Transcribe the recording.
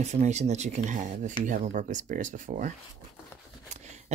Information that you can have if you haven't worked with spirits before.